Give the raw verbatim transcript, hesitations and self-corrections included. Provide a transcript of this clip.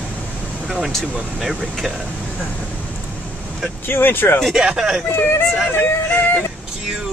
We're going to America. Cue intro. Yeah. Cue.